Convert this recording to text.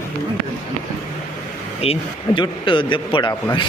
ಜುಟ್ಟು ದೆಪ್ಪಡ ಆಪುನ.